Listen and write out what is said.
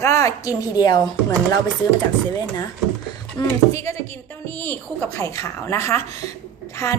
ก็กินทีเดียวเหมือนเราไปซื้อมาจากเซเว่นนะ จีจี้ก็จะกินเต้านี่คู่กับไข่ขาวนะคะ ทาน